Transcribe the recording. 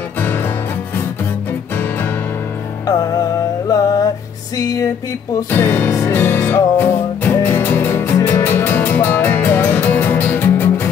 I like seeing people's faces on a cereal.